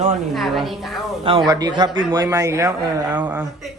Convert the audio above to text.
นอนนี่ ค่ะสวัสดีค่ะ เอา เอาสวัสดีครับพี่หมวยมาอีกแล้ว เออเอาเอา